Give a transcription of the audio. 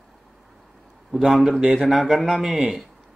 බුදුහාමුදුරු දේශනා කරනවා මේ.